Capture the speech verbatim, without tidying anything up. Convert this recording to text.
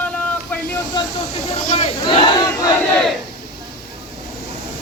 पहिली उचल चौतीसशे रुपये.